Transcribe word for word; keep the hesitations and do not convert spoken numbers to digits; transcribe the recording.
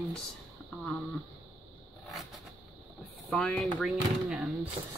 Um, phone ringing and